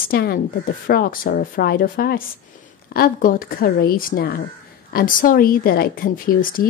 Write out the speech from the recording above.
That the frogs are afraid of us. I've got courage now. I'm sorry that I confused you.